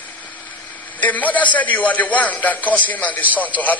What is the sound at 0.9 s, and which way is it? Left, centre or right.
A man's voice, centre.